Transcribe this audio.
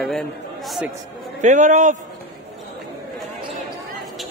7-6. Favor of.